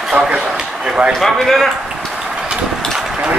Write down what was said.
सक्यो त। सकिँदैन।